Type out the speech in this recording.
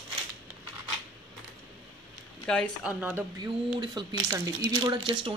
Guys, another beautiful piece అండి. ఇవి కూడా జస్ట్.